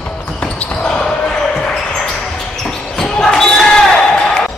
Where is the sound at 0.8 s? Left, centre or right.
Left.